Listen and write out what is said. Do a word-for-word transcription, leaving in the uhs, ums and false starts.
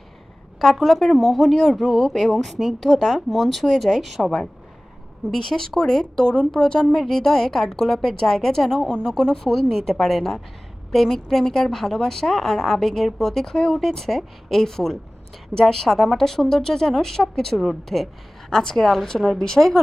কাঠগোলাপের মোহনীয় রূপ এবং স্নিগ্ধতা মন ছুঁয়ে যায় সবার। বিশেষ করে তরুণ প্রজন্মের হৃদয়ে কাঠগোলাপের জায়গা যেন অন্য কোনো ফুল নিতে পারে না। প্রেমিক প্রেমিকার ভালোবাসা আর আবেগের প্রতীক হয়ে উঠেছে এই ফুল, যার সাদামাটা সৌন্দর্য যেন সব কিছুর ঊর্ধ্বে। আজকের আলোচনার বিষয় হল।